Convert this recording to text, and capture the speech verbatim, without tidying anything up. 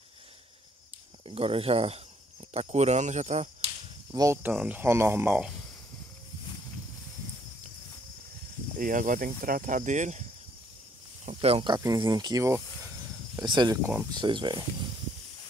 Agora já tá curando, já tá voltando ao normal. E agora tem que tratar dele. Vou pegar um capinzinho aqui, vou ver se ele come pra vocês verem.